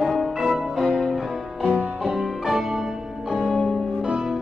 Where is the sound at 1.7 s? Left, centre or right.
Right.